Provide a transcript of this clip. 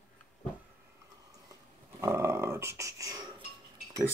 They